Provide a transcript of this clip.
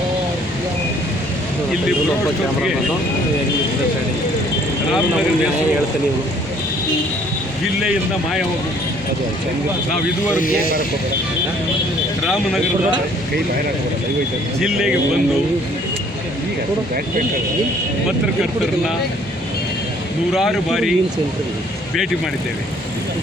ಇಲ್ಲಿ ಬರುವಷ್ಟೊತ್ತಿಗೆ ರಾಮನಗರದ ಹೆಸರು ಹೇಳ್ತಾನೆ ಇವನು. ಜಿಲ್ಲೆಯಿಂದ ಮಾಯವಾಗುವುದು. ನಾವು ಇದುವರೆಗೂ ರಾಮನಗರದ ಜಿಲ್ಲೆಗೆ ಬಂದು ಪತ್ರಕರ್ತರನ್ನ ನೂರಾರು ಬಾರಿ ಭೇಟಿ ಮಾಡಿದ್ದೇವೆ.